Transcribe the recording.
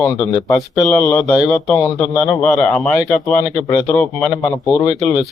ఉంటుంది. పసిపిల్లల్లో దైవత్వం ఉంటుందని, వారి అమాయకత్వానికి ప్రతిరూపమని మన పూర్వీకులు.